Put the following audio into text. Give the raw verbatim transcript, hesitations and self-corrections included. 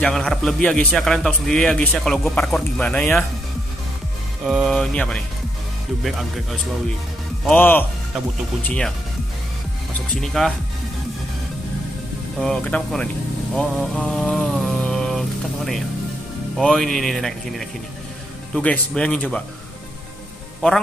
Jangan harap lebih ya guys ya, kalian tahu sendiri ya guys ya kalau gue parkour gimana ya. Uh, ini apa nih? You back again slowly. Oh, kita butuh kuncinya. Masuk sini kah? Uh, kita mau kemana nih? Oh, oh, oh, kita kemana ya? Oh, ini, ini, ini, naik sini, naik sini. Tuh guys, bayangin coba. Orang.